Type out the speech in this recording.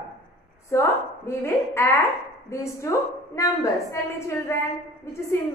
So we will add these two numbers. Tell me children, which symbol?